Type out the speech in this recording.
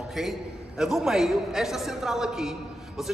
Ok? A do meio, esta central aqui, vocês